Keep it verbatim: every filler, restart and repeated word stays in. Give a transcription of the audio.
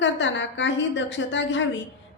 करताना काही दक्षता घ्यावी.